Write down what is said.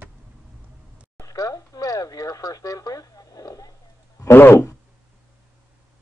May I have your first name, please? Hello.